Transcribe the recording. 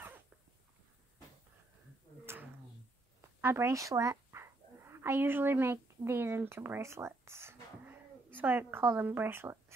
A bracelet. I usually make these into bracelets, so I call them bracelets.